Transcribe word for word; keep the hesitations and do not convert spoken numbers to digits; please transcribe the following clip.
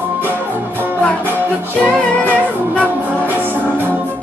Like the children of my son.